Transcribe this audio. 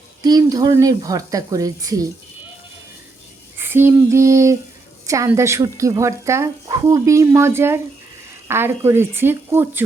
তিন ধরনের ভর্তা করেছি। সিম দিয়ে চান্দা শুটকি ভর্তা খুবই মজার, আর করেছি কচু।